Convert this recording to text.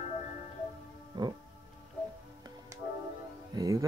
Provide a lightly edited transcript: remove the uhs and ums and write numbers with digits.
Oh, there you go.